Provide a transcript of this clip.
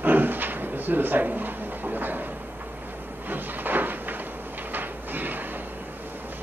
Let's do the second one. That's all.